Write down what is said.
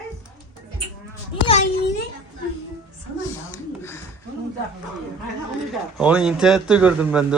Onu internette gördüm ben de.